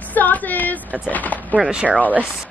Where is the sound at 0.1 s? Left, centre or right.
Left.